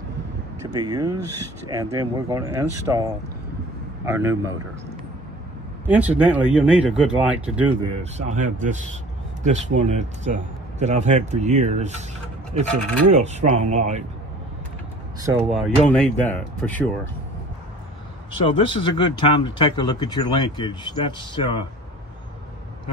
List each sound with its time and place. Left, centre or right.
0.7 s speech: centre
5.9 s speech: centre
8.0 s a man's voice: right
12.6 s speech: centre
13.2 s a man's voice: centre
15.1 s speech: centre
15.9 s speech: centre
18.4 s speech: centre